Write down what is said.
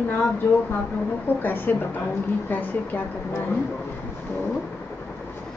नाप जोख आप लोगों को कैसे बताऊंगी, कैसे क्या करना है। तो।